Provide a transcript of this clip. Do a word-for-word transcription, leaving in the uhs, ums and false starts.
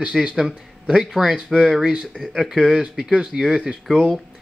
The system, the heat transfer is occurs because the earth is cool.